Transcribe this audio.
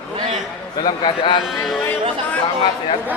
Dalam keadaan selamat, sehat.